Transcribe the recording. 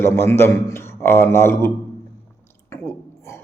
మందం ఆ నాలుగు.